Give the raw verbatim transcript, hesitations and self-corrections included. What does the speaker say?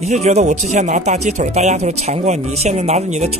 你是觉得我之前拿大鸡腿、大鸭腿缠过你，现在拿着你的臭。